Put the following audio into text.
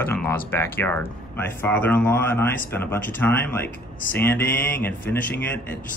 Brother-in-law's backyard. My father-in-law and I spent a bunch of time like sanding and finishing it. It just